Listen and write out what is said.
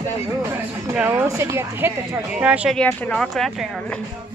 No. You said you have to hit the target. No, I said you have to knock that down.